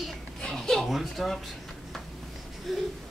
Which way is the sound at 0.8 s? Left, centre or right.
Centre.